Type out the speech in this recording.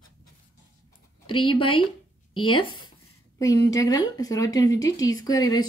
Three by S. ഇപ്പോൾ integral zero to infinity t square e raise.